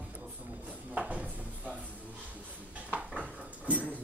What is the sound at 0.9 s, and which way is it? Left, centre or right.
Speech, right.